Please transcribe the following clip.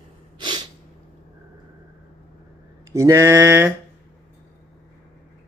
Ina.